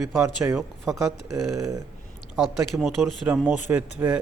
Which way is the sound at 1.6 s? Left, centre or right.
Centre.